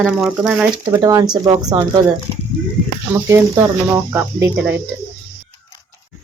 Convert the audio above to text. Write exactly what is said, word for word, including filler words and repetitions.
മോൾക്ക് നന്നായി ഇഷ്ടപ്പെട്ട് വാങ്ങിച്ച ബോക്സാണ് കേട്ടോ അത്. നമുക്ക് തുറന്ന് നോക്കാം ഡീറ്റെയിൽ ആയിട്ട്.